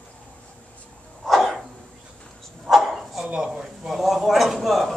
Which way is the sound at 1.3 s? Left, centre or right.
Centre.